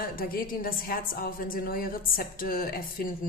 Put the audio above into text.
Da geht ihnen das Herz auf, wenn sie neue Rezepte erfinden.